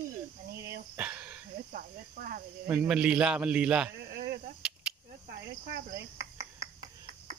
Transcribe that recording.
อันนี้เร็ว เลือดสายเลือดกว้าไปเลย มันลีลามันลีลา เออเออเลือดสายเลือดกว้าไปเลย